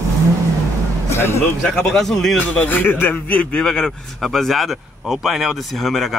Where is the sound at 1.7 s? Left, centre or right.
Centre.